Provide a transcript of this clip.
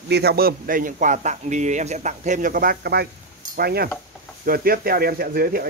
Đi theo bơm. Đây những quà tặng thì em sẽ tặng thêm cho các bác anh nhá. Rồi tiếp theo thì em sẽ giới thiệu.